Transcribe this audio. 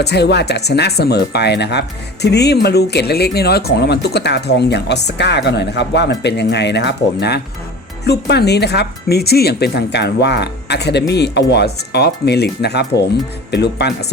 ใช่ว่าจะชนะเสมอไปนะครับ ทีนี้มาดูเกร็ดเล็กๆน้อยๆของรางวัลตุ๊กตาทองอย่างออสการ์กันหน่อยนะครับว่ามันเป็นยังไงนะครับผมนะ รูปปั้นนี้นะครับมีชื่ออย่างเป็นทางการว่า Academy Awards of Merit นะครับผมเป็นรูปปั้นอ